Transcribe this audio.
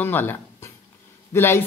ഒന്നുമല്ല, ഇത് ലൈഫ്.